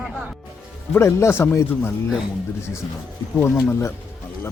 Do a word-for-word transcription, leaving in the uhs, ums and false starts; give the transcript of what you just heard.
ഇവിടെ എല്ലാ സമയത്തും നല്ല മുന്തിരി സീസണാണ്. ഇപ്പോൾ വന്നാൽ നല്ല നല്ല.